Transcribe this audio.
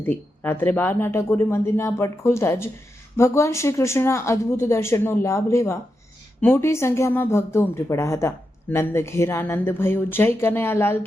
હતી. રાત્રે 12ના ટકોરે મંદિરના પટ ખોલતા જ ભગવાન શ્રી કૃષ્ણના અદ્ભુત દર્શનનો લાભ લેવા મોટી સંખ્યામાં ભક્તો ઉમટી પડ્યા હતા. નંદ ઘેર આનંદ ભયો, જય કનૈયાલાલ.